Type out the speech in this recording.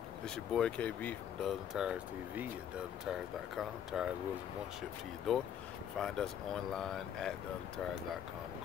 It's your boy KB from Dubs and Tires TV at dubsandtires.com. Tires, wheels, and more shipped to your door. Find us online at dubsandtires.com.